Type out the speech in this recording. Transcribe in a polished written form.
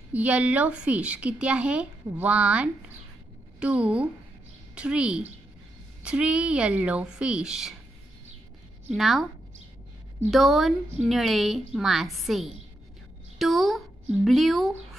Yellow fish किती आहे? 1, 2, 3, three yellow fish. Now दोन निळे मासे. Two blue.